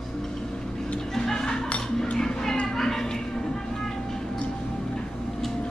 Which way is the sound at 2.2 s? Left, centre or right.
Centre.